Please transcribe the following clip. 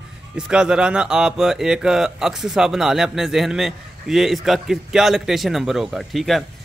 इसका ज़रा ना आप एक अक्स सा बना लें अपने जहन में, ये इसका क्या लैक्टेशन नंबर होगा, ठीक है।